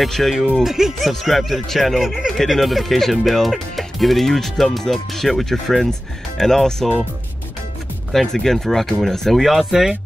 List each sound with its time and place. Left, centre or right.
0.0 s speech: centre
0.7 s speech: centre
8.1 s speech: centre
9.4 s speech: centre